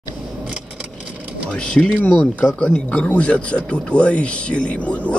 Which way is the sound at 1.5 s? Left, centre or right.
Centre.